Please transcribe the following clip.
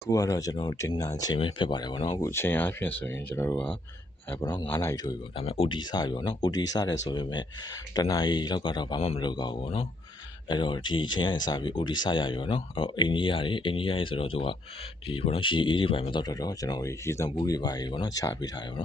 ခုကတော့ကျွန်တော်တို့ dinner ချိန်ပဲဖြစ်ပါတယ်ပေါ့နော်အခုအချိန်အားဖြင့်ဆိုရင်ကျွန်တော်တို့ကအဲပေါ့နော်9နာရီထိုးပြီပေါ့။ဒါပေမဲ့ OT စပြီပေါ့နော်။ OT စတယ်ဆိုပေမဲ့တနာရီလောက်ကတော့ဘာမှမလုပ်တော့ဘူးပေါ့နော်အဲ့တော့ဒီအချိန်ကနေစပြီး OT စရပြီပေါ့နော်အဲ့တော့အိန္ဒိယတွေဆိုတော့သူကဒီပေါ့နော်ရေအေးတွေပိုင်းမတော့တော့ကျွန်တော်တို့ရေသန့်ဘူးတွေပါပေါ့နော်ချပေးထားတယ်ပေါ့နော်။